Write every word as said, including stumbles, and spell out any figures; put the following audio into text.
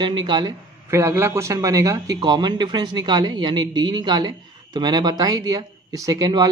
निकाले। फिर अगला क्वेश्चन बनेगा कि कॉमन डिफरेंस निकाले यानी डी निकाले, तो मैंने बता ही दिया कि सेकेंड वाले।